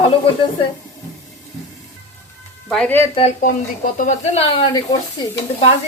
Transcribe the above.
ভালো করতেছে। বাইরে তেল কম দি কতবার যে লাড়ালাড়ি করছি, কিন্তু বাজি।